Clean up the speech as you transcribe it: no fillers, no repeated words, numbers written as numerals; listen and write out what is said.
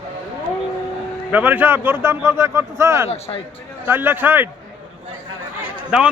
ব্যাপারী সাহেব, গরুর দাম কত করতেছেন? 4,60,000। দাম।